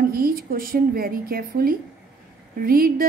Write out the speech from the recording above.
Each question very carefully. Read the